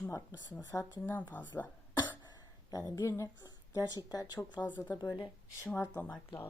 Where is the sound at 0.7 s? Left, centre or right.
Left.